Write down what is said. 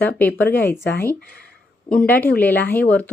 Paper घ्यायचा आहे, उंडा ठेवलेला आहे. वरतून.